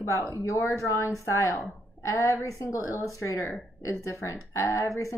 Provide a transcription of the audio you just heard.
About your drawing style. Every single illustrator is different. Every single